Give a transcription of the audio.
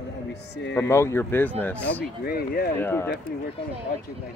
That'd be sick. Promote your business. That'd be great. Yeah, we could definitely work on a project like.